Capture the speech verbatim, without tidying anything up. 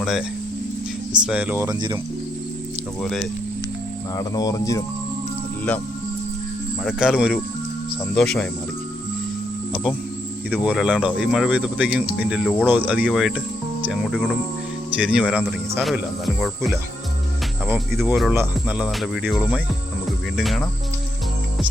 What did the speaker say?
നമ്മുടെ ഇസ്രായേൽ ഓറഞ്ചിനും അതുപോലെ നാടൻ ഓറഞ്ചിനും എല്ലാം മഴക്കാലം ഒരു സന്തോഷമായി മാറി. അപ്പം ഇതുപോലെയുള്ള കണ്ടോ, ഈ മഴ പെയ്തപ്പോഴത്തേക്കും ഇതിന്റെ ലോഡ് അധികമായിട്ട് അങ്ങോട്ടും ഇങ്ങോട്ടും ചെരിഞ്ഞ് വരാൻ തുടങ്ങി. സാരമില്ല, എന്നാലും കുഴപ്പമില്ല. അപ്പം ഇതുപോലുള്ള നല്ല നല്ല വീഡിയോകളുമായി നമുക്ക് വീണ്ടും കാണാം.